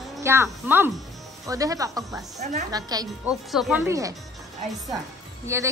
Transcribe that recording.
क्या मम, वो दे है पापा के पास, रख के आई, वो सोफा में भी है। ऐसा। ये देख।